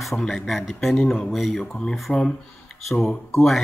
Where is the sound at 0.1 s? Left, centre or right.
Centre.